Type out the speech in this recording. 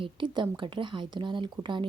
ಇಟ್ಟು ದಮ್ ಕಟ್ಟರೆ ಆಯಿತು. ನಾನಲ್ಲಿ ಕುಟಾಣಿ.